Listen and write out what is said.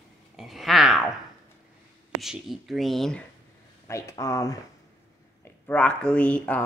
And how you should eat green, like broccoli.